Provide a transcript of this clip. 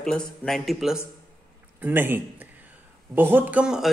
Plus, 90 plus नहीं, बहुत कम।